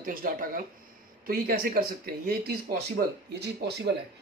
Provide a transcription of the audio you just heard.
हैं उस डाटा का, तो ये कैसे कर सकते हैं? ये चीज़ पॉसिबल है।